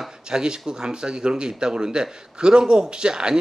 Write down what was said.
자기 식구 감싸기 그런 게 있다고 그러는데 그런 거 혹시 아닌.